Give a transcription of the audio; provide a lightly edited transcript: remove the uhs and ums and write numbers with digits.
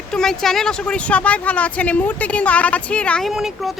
To my channel. আশা করি সবাই ভালো আছেন। এই মুহূর্তে কিন্তু আছি রাহিমণি ক্লথ।